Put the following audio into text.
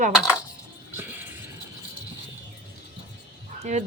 বাবা। এবার।